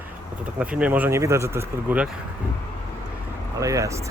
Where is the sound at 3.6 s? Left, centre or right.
Centre.